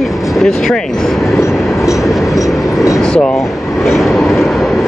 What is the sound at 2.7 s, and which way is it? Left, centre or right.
Vehicle, left.